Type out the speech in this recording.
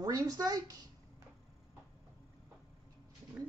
Riemsdyk.